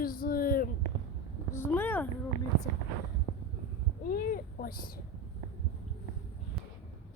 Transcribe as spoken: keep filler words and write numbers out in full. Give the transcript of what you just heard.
З, з мила робляться. І ось.